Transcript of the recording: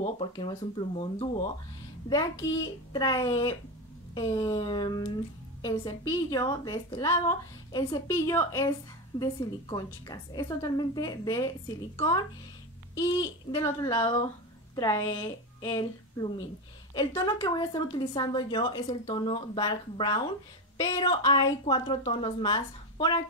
Porque no es un plumón dúo. De aquí trae el cepillo de este lado. El cepillo es de silicón, chicas. Es totalmente de silicón. Y del otro lado trae el plumín. El tono que voy a estar utilizando yo es el tono Dark Brown, pero hay cuatro tonos más por aquí.